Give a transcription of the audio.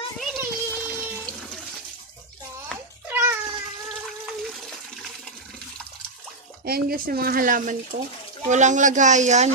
Really? Ayan guys, yung mga halaman ko. Walang lagayan.